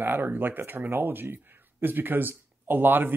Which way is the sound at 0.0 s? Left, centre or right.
Right.